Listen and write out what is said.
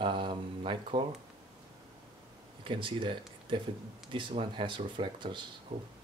Nitecore. You can see that this one has reflectors.